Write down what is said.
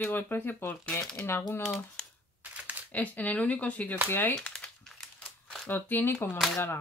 Digo el precio porque en algunos es en el único sitio que hay lo tiene como le da la.